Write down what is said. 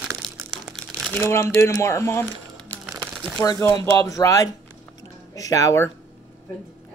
You know what I'm doing tomorrow, Mom? Before I go on Bob's ride? Shower.